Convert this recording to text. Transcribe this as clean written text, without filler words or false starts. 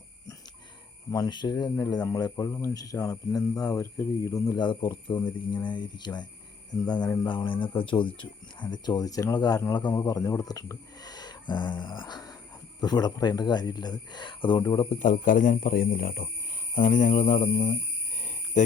മനുഷ്യർ തന്നെയല്ലേ, നമ്മളെപ്പോലുള്ള മനുഷ്യരാണ്, പിന്നെന്താ അവർക്ക് വീടൊന്നുമില്ലാതെ പുറത്ത് വന്നിട്ട് ഇങ്ങനെ ഇരിക്കണേ, എന്താ അങ്ങനെ ഉണ്ടാവണേന്നൊക്കെ ചോദിച്ചു. അതിന് ചോദിച്ചതിനുള്ള കാരണങ്ങളൊക്കെ നമ്മൾ പറഞ്ഞു കൊടുത്തിട്ടുണ്ട്. ഇപ്പോൾ ഇവിടെ പറയേണ്ട കാര്യമില്ല അത്. അതുകൊണ്ട് ഇവിടെ ഇപ്പോൾ തൽക്കാലം ഞാൻ പറയുന്നില്ല കേട്ടോ. അങ്ങനെ ഞങ്ങൾ നടന്ന്.